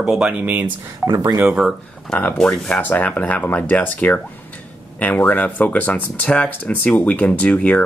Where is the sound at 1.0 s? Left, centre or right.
Centre.